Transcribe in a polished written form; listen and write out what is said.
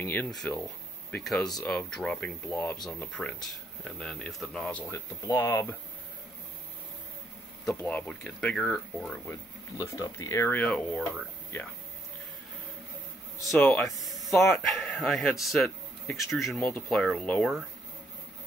Infill because of dropping blobs on the print. And then if the nozzle hit the blob, the blob would get bigger, or it would lift up the area, or yeah. So I thought I had set extrusion multiplier lower.